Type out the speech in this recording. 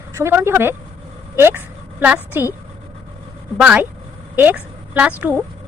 সমীকরণটি হবে x plus 3 by x plus 2।